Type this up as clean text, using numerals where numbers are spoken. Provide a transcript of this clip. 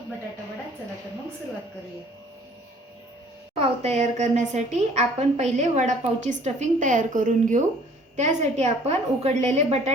बटाटा वडा. चला तर मग सुरुवात करूया. पाव तयार करण्यासाठी आपण पहिले वडापावची स्टफिंग तयार करून घेऊ. त्यासाठी आपण उकडलेले बटाटे.